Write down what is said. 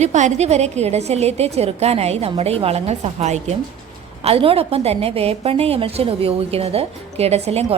ഒരു പരിധിവരെ കീടശല്യത്തെ ചെറുക്കാനായി നമ്മുടെ ഈ വളങ്ങൾ സഹായിക്കും. അതിനോടൊപ്പം തന്നെ വേപ്പെണ്ണ എമൽഷൻ ഉപയോഗിക്കുന്നത് കീടശല്യം